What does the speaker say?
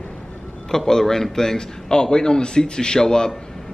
A couple other random things. Oh, waiting on the seats to show up.